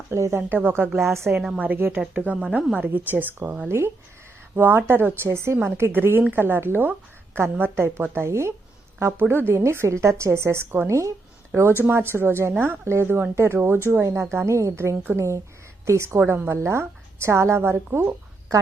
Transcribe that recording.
లేదంటే ఒక గ్లాస్ అయినా మరిగేటట్టుగా మనం మరిగిచ్చేసుకోవాలి. వాటర్ వచ్చేసి మనకి గ్రీన్ కలర్లో కన్వర్ట్ అయిపోతాయి. అప్పుడు దీన్ని ఫిల్టర్ చేసేసుకొని రోజు మార్చి రోజైనా లేదు అంటే రోజు అయినా కానీ ఈ డ్రింక్ని తీసుకోవడం వల్ల చాలా వరకు.